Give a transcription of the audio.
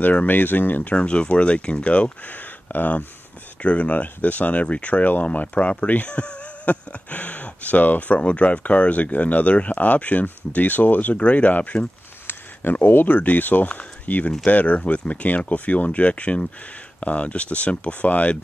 They're amazing in terms of where they can go. Driven this on every trail on my property. So front wheel drive car is another option. Diesel is a great option. An older diesel, even better, with mechanical fuel injection, just a simplified.